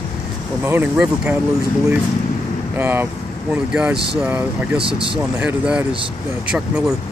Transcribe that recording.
Or Mahoning River Paddlers, I believe. One of the guys, I guess it's on the head of that, is Chuck Miller.